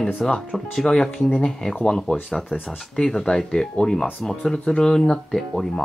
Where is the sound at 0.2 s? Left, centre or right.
Centre.